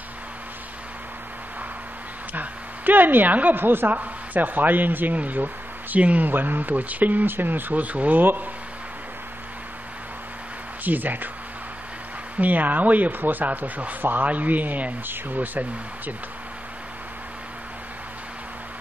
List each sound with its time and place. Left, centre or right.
2.3 s a woman's voice: right
10.8 s a woman's voice: right
12.4 s a woman's voice: right